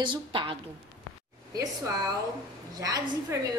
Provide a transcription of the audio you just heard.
Resultado. Pessoal, já desenformei.